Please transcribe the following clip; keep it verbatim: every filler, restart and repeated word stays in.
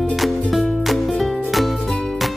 (no speech)